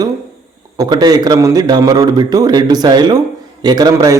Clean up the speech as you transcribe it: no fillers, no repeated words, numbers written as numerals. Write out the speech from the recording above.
ఒకటే ఎకరం ఉంది, డాంబర్ road bit, red సాయిలు. ఎకరం ప్రైస్.